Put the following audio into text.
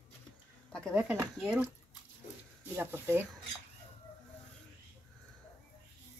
Para que vea que la quiero y la protejo.